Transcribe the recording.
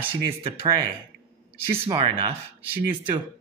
She needs to pray. She's smart enough. She needs to.